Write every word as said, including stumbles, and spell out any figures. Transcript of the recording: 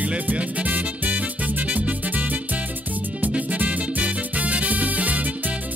Iglesia.